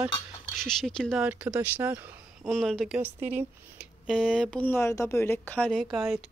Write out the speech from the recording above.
Şu şekilde arkadaşlar. Onları da göstereyim. Bunlar da böyle kare, gayet.